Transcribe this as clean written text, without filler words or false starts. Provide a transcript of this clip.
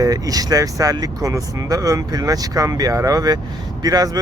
İşlevsellik konusunda ön plana çıkan bir araba ve biraz böyle.